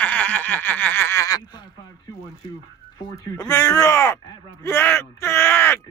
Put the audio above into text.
855-212-4227.